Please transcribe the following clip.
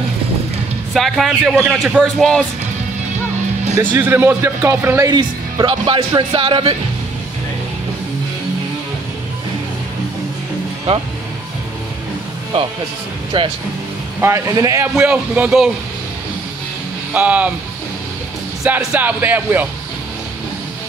Side climbs here, working on traverse walls. This is usually the most difficult for the ladies, for the upper body strength side of it. Huh? Oh, that's just trash. All right, and then the ab wheel, we're gonna go side to side with the ab wheel.